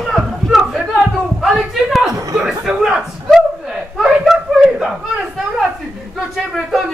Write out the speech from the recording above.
Na dół. Dobrze, na dół, ale gdzie na dół? Do restauracji. Dobrze, no i tak powiem. Do restauracji, do ciebie, do